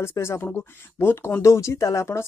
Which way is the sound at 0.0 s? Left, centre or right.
Left.